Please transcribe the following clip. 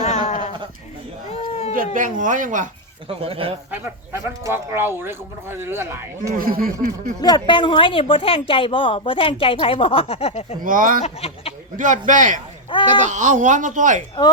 เลือดแป้งหอยยังวะ ให้มันกอกเราเลยก็มันค่อยเลือดไหล เลือดแป้งหอยนี่บ่แท่งใจบ่บ่แท่งใจไผบ่ หมอ เลือดแบ้แต่ว่าเอาหอยมาซอย โอ้